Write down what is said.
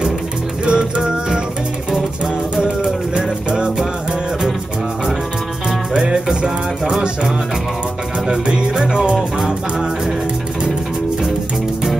You tell me more trouble, let it up I have a find. Because I can't shine on, I got the leaving on my mind.